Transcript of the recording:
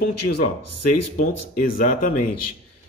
Pontinhos lá, 6 pontos exatamente.